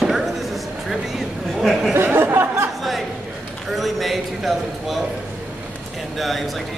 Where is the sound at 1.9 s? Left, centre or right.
Right.